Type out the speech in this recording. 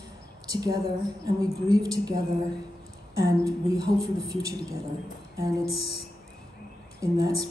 Together, and we grieve together, and we hope for the future together. And it's in that